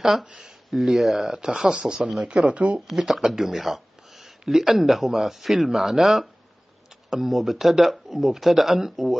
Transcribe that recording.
ليتخصص النكرة بتقدمها، لأنهما في المعنى مبتدأ.